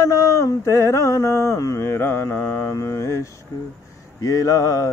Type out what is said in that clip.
नाम तेरा नाम मेरा नाम इश्क ये।